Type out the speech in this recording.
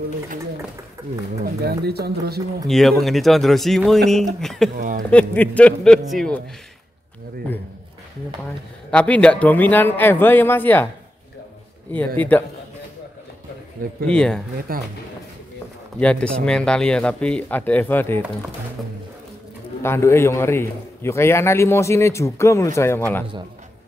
Pengganti Condrosimo. Iya, pengganti Condrosimo ini. Wah, Pengganti Condrosimo. Ngeri. Tapi tidak dominan Eva ya, Mas ya? Iya, tidak. Lebar. Iya. Metal. Ya desimental ya, tapi ada Eva deh itu. Tanduknya yang ngeri. Yo kayak anak limosine juga menurut saya malah. Masa?